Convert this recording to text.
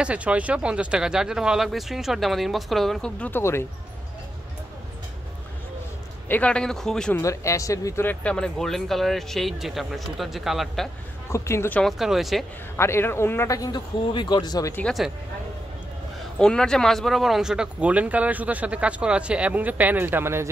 আছে, 650 টাকা। যার যেটা ভালো লাগবে স্ক্রিনশট দিয়ে আমাদের ইনবক্স করে হবেন খুব দ্রুত করেই। এই কালারটা কিন্তু খুবই সুন্দর, অ্যাশের ভিতরে একটা মানে গোল্ডেন কালারের শেড, যেটা আপনার সুতার যে কালারটা খুব কিন্তু চমৎকার হয়েছে। আর এটার ওড়নাটা কিন্তু খুবই গর্জিয়াস হবে, ঠিক আছে। ওড়নার যে মাঝ বরাবর অংশটা গোল্ডেন কালারের সুতার সাথে কাজ করা আছে, এবং যে প্যানেলটা মানে।